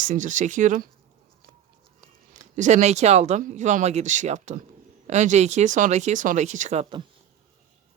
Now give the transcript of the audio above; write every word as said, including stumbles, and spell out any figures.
Zincir çekiyorum. Üzerine iki aldım. Yuvama girişi yaptım. Önce iki, sonra iki, sonra iki çıkarttım.